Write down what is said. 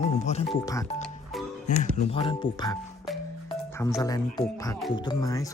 หลวงพ่อท่านปลูกผัก นะหลวงพ่อท่านปลูกผัก ทำสแลนปลูกผักปลูกต้นไม้